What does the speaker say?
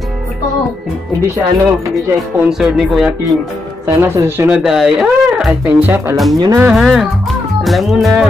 Totoo. Hindi siya ano, hindi siya sponsored ni Kuya King. Sana sa susunod ay, iPenshop, alam nyo na ha. Alam mo na.